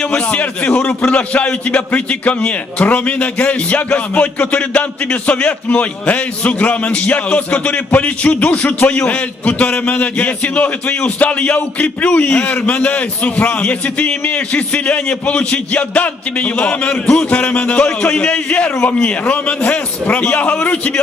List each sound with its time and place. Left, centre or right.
0.0 s a man's voice: left